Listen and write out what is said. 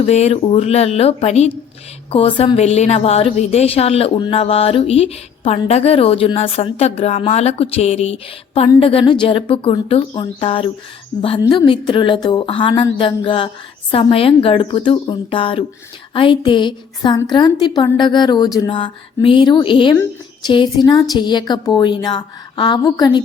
వేరు ఊర్లలో పని కోసం వెళ్ళిన వారు, విదేశాల్లో ఉన్నవారు ఈ పండగ రోజున సొంత గ్రామాలకు చేరి పండుగను జరుపుకుంటూ ఉంటారు. బంధుమిత్రులతో ఆనందంగా సమయం గడుపుతూ ఉంటారు. అయితే సంక్రాంతి పండగ రోజున మీరు ఏం చేసినా చెయ్యకపోయినా ఆవు.